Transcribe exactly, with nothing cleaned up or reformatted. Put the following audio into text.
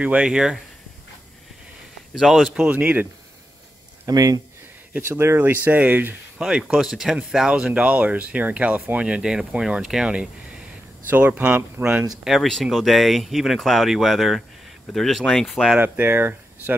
Freeway here is all this pool is needed. I mean, it's literally saved probably close to ten thousand dollars here in California in Dana Point, Orange County. Solar pump runs every single day, even in cloudy weather, but they're just laying flat up there.